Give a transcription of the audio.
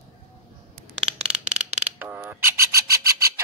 (no speech)